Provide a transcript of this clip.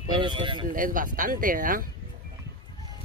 Pues es bastante, ¿verdad?